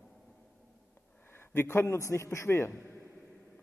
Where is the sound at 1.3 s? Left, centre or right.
Left.